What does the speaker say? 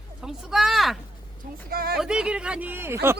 정수가 어딜 길을 가니?